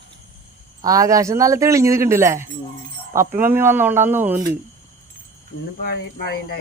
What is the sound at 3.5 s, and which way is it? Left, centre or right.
Speech, centre.